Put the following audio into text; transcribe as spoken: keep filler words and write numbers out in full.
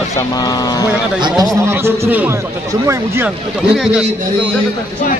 Sama Atas nama Putri. Semua yang ujian. Putri dari.